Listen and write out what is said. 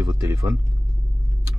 Votre téléphone.